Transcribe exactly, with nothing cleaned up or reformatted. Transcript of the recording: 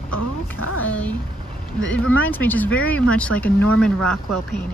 Okay. It reminds me just very much like a Norman Rockwell painting.